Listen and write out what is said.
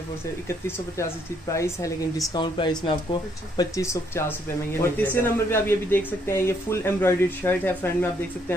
3150 इसकी प्राइस है, लेकिन डिस्काउंट प्राइस में आपको 2550 रुपए में ये। और तीसरे नंबर पे आप ये भी देख सकते हैं, ये full embroidered shirt है। फ्रंट में आप देख सकते हैं।